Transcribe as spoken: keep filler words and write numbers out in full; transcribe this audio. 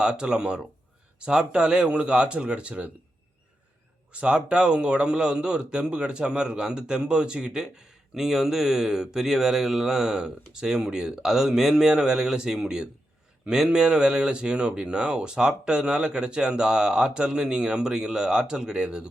ஆற்றலாக மாறும். சாப்பிட்டாலே உங்களுக்கு ஆற்றல் கிடச்சிருது. சாப்பிட்டா உங்கள் உடம்புல வந்து ஒரு தெம்பு கிடைச்ச மாதிரி இருக்கும். அந்த தெம்பை வச்சுக்கிட்டு நீங்கள் வந்து பெரிய வேலைகள்லாம் செய்ய முடியாது. அதாவது மேன்மையான வேலைகளை செய்ய முடியாது. மேன்மையான வேலைகளை செய்யணும் அப்படின்னா, சாப்பிட்டதுனால கிடைச்ச அந்த ஆற்றல்னு நீங்கள் நம்புறீங்கள்ல, ஆற்றல் கிடையாது அது.